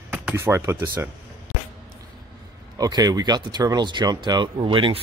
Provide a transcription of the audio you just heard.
before I put this in. Okay, we got the terminals jumped out. We're waiting